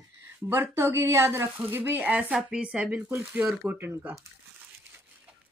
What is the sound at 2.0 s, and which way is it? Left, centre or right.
Speech, centre.